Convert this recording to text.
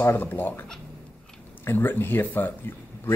Of the block and written here for